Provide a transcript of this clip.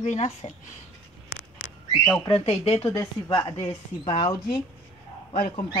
Vem nascendo. Então, plantei dentro desse balde. Olha como tá.